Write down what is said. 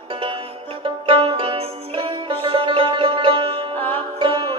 Creep up on extinction. I pour.